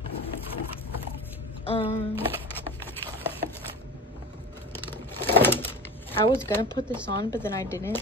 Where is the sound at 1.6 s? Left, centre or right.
Left.